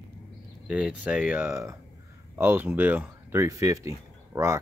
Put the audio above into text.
It's a Oldsmobile 350 Rocket.